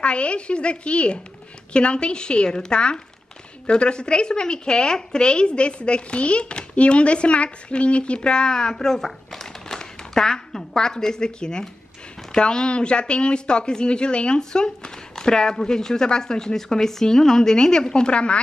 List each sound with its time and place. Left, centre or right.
0.0 s speech: left